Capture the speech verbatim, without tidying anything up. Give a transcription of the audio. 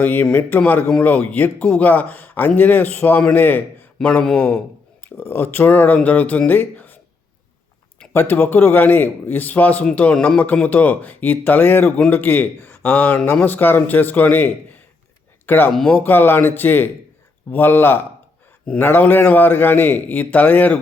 ఈ మెట్ల మార్గంలో ఎక్కువగా ఆంజనేయ స్వామినే మనము చూడడం జరుగుతుంది. ప్రతి ఒక్కరూ కానీ విశ్వాసంతో, నమ్మకంతో ఈ తలయేరు గుండుకి నమస్కారం చేసుకొని ఇక్కడ మోకాళ్ళానిచ్చి వాళ్ళ నడవలేని వారు కానీ ఈ తలయేరు.